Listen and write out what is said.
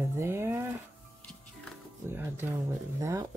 There, we are done with that.